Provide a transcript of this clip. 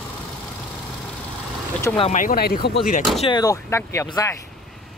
Nói chung là máy con này thì không có gì để chê rồi, đăng kiểm dài.